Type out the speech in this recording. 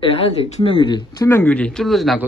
예, 하얀색 투명 유리, 뚫어지진 않고.